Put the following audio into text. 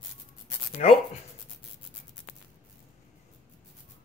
Nope.